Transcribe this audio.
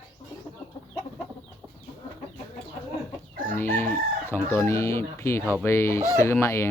ตัวนี้สองตัวนี้พี่เขาไปซื้อมาเอง